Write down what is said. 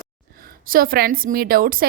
So friends, me doubts.